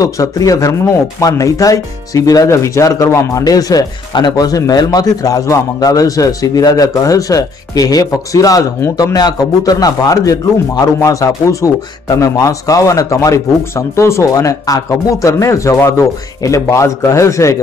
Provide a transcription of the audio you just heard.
ક્ષત્રિય ધર્મનું અપમાન નહીં થાય? સીબી રાજા વિચાર કરવા માંડે છે અને પછી મહેલમાંથી ત્રાજવા મંગાવે છે. સીબી રાજા કહે છે કે હે પક્ષીરાજ, હું તમને આ કબૂતરના ભાર જેટલું મારું માંસ આપું છું, તમે માંસ ખાઓ અને તમારી ભૂખ સંતોષો અને આ કબૂતરને જવા દો. એટલે બાજ કહે છે કે